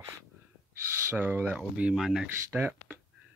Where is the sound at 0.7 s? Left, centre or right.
Right.